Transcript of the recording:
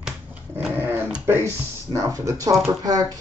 And base. Now for the topper pack.